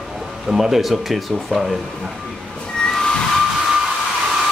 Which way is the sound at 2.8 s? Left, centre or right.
Centre.